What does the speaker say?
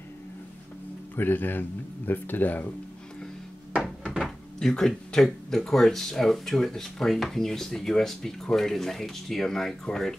Put it in, lift it out. You could take the cords out too at this point. You can use the USB cord and the HDMI cord.